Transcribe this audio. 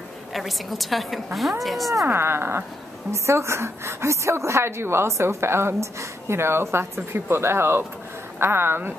every single time. Yes. I'm so glad you also found, you know, lots of people to help.